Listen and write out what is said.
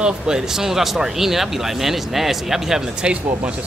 But as soon as I start eating it, I be like, man, it's nasty. I be having a taste for a bunch of